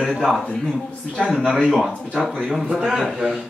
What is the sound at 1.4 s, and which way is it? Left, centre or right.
Speech, centre.